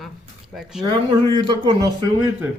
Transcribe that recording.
Легше. Я можу її тако насилити.